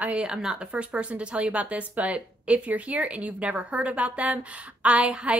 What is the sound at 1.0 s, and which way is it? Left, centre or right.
Speech, right.